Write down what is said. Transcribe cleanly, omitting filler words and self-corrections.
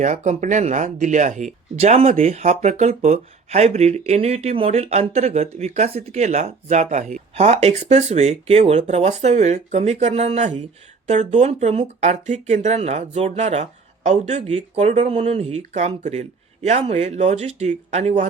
कंपन्यांना दिले आहे, ज्यामध्ये हा प्रकल्प hybrid annuity model अंतर्गत विकसित केला जात आहे. हा एक्सप्रेसवे केवळ प्रवासाचा वेळ कमी करणार नाही, तर दोन प्रमुख आर्थिक केंद्रांना जोडणारा औद्योगिक कॉरिडॉर म्हणूनही काम करेल. यामुळे लॉजिस्टिक आणि वाहतूक.